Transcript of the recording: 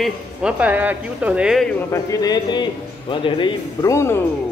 Aqui o torneio, uma partida entre Vanderlei e Bruno.